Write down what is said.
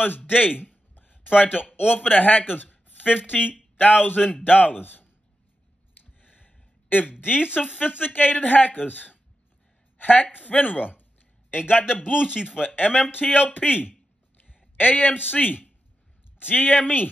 Day tried to offer the hackers $50,000. If these sophisticated hackers hacked FINRA and got the blue sheets for MMTLP, AMC, GME,